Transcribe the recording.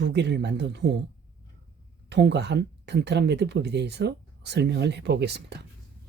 두 개를 만든 후 통과한 튼튼한 매듭법에 대해서 설명을 해보겠습니다.